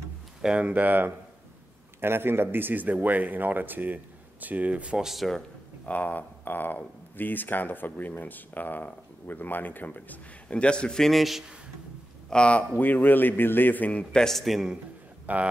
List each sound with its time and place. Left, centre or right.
0.6 s a man's voice: right
4.9 s a man's voice: centre
5.9 s speech: left
10.5 s a man's voice: centre
12.3 s a man's voice: centre
12.7 s speech: left
14.2 s a man's voice: centre
15.3 s speech: right